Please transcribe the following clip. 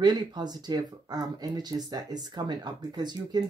Really positive energies that is coming up, because you can